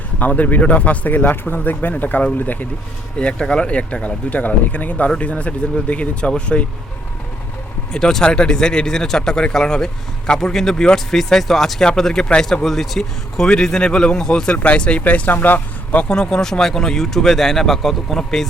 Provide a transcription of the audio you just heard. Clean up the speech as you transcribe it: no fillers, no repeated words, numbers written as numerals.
আমাদের ভিডিওটা ফার্স্ট থেকে লাস্ট পর্যন্ত দেখবেন। এটা কালারগুলি দেখিয়ে দিই, এই একটা কালার, এই একটা কালার, দুইটা কালার। এখানে কিন্তু আরও ডিজাইন আছে, ডিজাইনগুলো দেখিয়ে দিচ্ছি অবশ্যই। এটা হচ্ছে আরেকটা ডিজাইন, এই ডিজাইনের চারটা করে কালার হবে। কাপড় কিন্তু viewers free size. তো আজকে আপনাদেরকে প্রাইসটা বলে দিচ্ছি, খুবই রিজনেবল এবং হোলসেল প্রাইস। এই প্রাইসটা আমরা কখনো কোনো সময় কোনো ইউটিউবে দেয় না বা কোনো পেজে।